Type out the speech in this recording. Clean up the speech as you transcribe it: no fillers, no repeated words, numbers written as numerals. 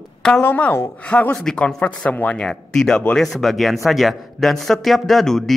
Kalau mau, harus di-convert semuanya, tidak boleh sebagian saja, dan setiap dadu di